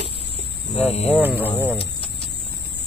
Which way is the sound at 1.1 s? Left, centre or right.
Centre.